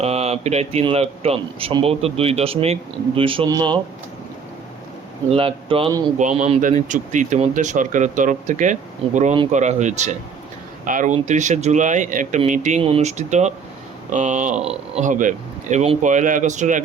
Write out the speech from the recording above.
প্রায় 3 লাখ টন, সম্ভবত 2.20 লাখ টন গম আমদানির চুক্তি ইতিমধ্যে সরকারের তরফ থেকে গ্রহণ করা হয়েছে। আর 29শে জুলাই একটা মিটিং অনুষ্ঠিত হবে এবং 1 আগস্টের আগে।